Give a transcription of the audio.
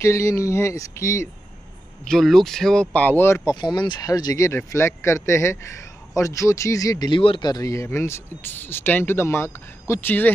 के लिए नहीं है। इसकी जो लुक्स है वो पावर, परफॉर्मेंस हर जगह रिफ्लेक्ट करते हैं और जो चीज़ ये डिलीवर कर रही है, means it's stand to the mark। कुछ चीज़ें।